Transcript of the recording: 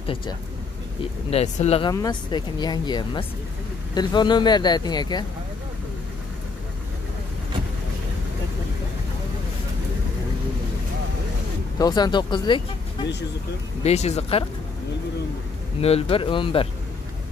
O'rtacha. Bunday silliq ham emas, lekin yangi ham emas. Telefon nomerini ayting aka. 99lik 540 540 01 11.